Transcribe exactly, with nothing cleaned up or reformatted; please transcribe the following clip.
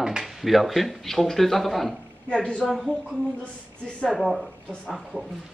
Wieder, okay? Ich rufe jetzt einfach an. Ja, die sollen hochkommen und das, sich selber das angucken.